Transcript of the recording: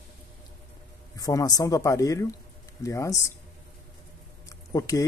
Informação do aparelho, aliás. Ok.